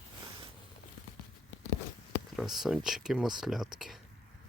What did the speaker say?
Красунчики маслятки.